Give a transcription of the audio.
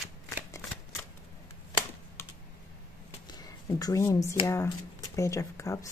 Dreams, yeah. Page of Cups.